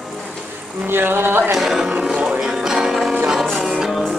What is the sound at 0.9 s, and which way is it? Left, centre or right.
Music, right.